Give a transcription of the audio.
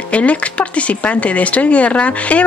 El ex participante de Esto es Guerra,